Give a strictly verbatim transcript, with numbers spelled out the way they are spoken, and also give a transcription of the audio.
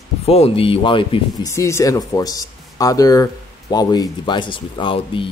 Phone, the Huawei P fifty series, and of course other Huawei devices without the